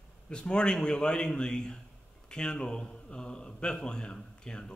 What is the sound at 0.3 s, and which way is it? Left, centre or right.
A man's voice, centre.